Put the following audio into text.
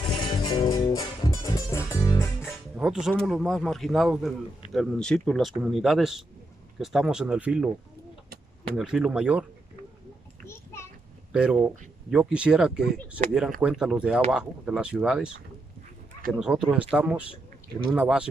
Nosotros somos los más marginados del municipio, las comunidades que estamos en el filo mayor. Pero yo quisiera que se dieran cuenta los de abajo, de las ciudades, que nosotros estamos en una base.